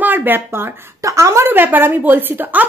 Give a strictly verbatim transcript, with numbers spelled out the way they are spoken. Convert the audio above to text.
ব্যাপার, তো আমারও ব্যাপার, আমি বলছি তো।